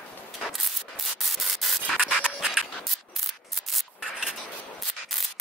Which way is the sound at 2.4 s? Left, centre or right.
Centre.